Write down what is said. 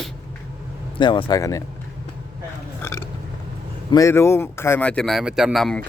เนี่ยมอเตอร์ไซค์คันเนี้ย ไม่รู้ใครมาจากไหนมาจำนำ